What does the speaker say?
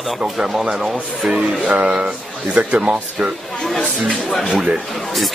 Donc la bande-annonce, c'est exactement ce que tu voulais.